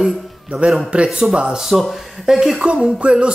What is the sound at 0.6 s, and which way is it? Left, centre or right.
Speech, right.